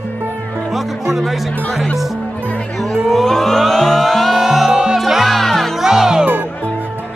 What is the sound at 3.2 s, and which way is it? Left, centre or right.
Music, centre.